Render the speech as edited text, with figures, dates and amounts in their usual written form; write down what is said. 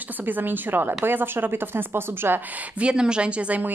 To sobie zamienić rolę, bo ja zawsze robię to w ten sposób, że w jednym rzędzie zajmuję